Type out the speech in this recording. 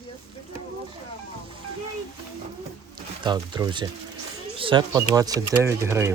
Так, друзі, все по 29 гривень.